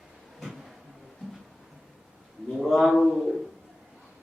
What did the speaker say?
ನೂರಾರು.